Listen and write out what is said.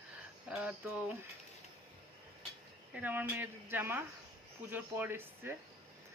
তো এটা আমার মেয়ের জামা, পুজোর পর এসছে।